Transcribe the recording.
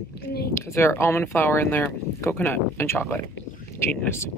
Because there are almond flour in there, coconut, and chocolate. Genius.